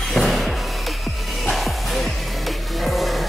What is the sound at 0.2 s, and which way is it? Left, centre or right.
Music, centre.